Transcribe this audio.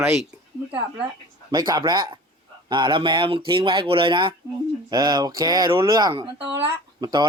อะไรอีก ไม่กลับแล้ว ไม่กลับแล้ว แล้วแมวมึงทิ้งไว้ให้กูเลยนะ อืม เออโอเค รู้เรื่อง มันโตละ มันโต